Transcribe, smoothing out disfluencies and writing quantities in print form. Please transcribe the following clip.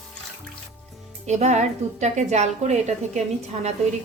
এবার দুধটাকে জাল করে এটা থেকে আমি ছানা তৈরি।